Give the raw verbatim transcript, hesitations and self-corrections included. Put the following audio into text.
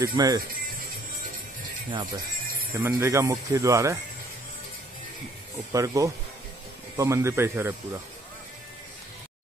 में यहाँ पे ये मंदिर का मुख्य द्वार है। ऊपर को ऊपर मंदिर परिसर है पूरा।